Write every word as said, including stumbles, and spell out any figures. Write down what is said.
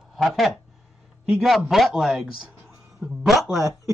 Okay. He got butt legs. Butt legs.